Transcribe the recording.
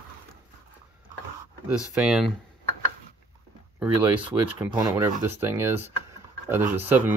This fan relay switch component, whatever this thing is, there's a 7